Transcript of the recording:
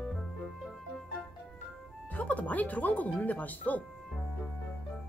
생각보다 많이 들어간 건 없는데 맛있어.